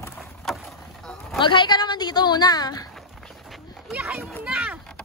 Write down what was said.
Mag-hi ka naman dito muna. Kuya, kayo muna!